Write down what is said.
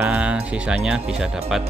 Sisanya bisa dapat.